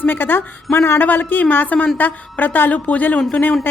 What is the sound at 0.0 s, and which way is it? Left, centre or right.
A woman's voice, left.